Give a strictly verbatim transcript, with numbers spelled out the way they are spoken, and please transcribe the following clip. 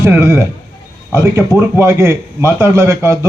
ನಡೆದಿದೆ. ಅದಕ್ಕೆ ಪೂರಕವಾಗಿ ಮಾತಾಡಲೇಬೇಕಾದ್ದು.